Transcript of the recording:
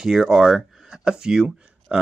Here are a few.